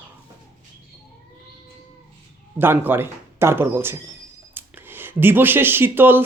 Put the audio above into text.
দান করে। তারপর বলছে, দিবসের শীতল।